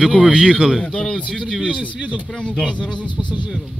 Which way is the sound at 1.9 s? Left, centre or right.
Right.